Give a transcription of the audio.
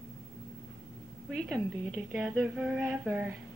We can be together forever.